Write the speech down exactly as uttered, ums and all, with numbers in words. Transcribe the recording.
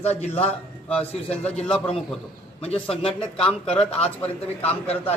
जिल्हा अ, शिवसेनेचा जिल्हा प्रमुख होतो. म्हणजे संघटनेत काम करत आजपर्यंत मी काम करत.